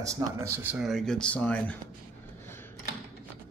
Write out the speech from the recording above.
That's not necessarily a good sign.